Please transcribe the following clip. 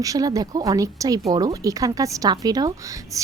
শালা দেখো অনেকটাই বড়, এখানকার স্টাফেরাও।